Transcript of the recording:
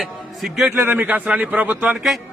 సిగ్గేట్లేదా మీకు అసలు ఈ ప్రభుత్వానికి?